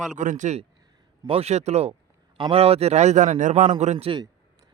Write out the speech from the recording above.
గురించి, భవిష్యత్తులో అమరావతి రాజధాని నిర్మాణం గురించి.